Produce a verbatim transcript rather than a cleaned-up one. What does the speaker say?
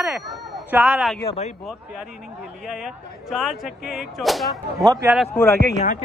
है, चार आ गया भाई, बहुत प्यारी इनिंग खेली है यार, चार छक्के एक चौका, बहुत प्यारा स्कोर आ गया यहाँ के।